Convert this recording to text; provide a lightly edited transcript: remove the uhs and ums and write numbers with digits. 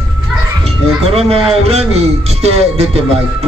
衣を裏に着て出てまいっ